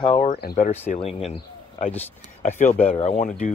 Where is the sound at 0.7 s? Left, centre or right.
Left.